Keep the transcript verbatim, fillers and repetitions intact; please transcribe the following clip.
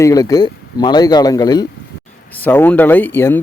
செடிகளுக்கு மழை காலங்களில் சவுண்டலை எந்த.